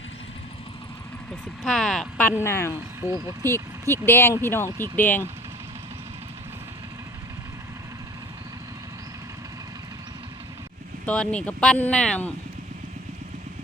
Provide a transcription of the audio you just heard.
ก็สิพาปั่นน้ำปลูกพริก พริกแดงพี่น้อง พริกแดง ตอนนี้ก็ปั่นน้ำ